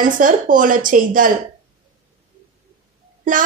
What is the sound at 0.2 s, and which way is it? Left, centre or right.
A woman's voice, right.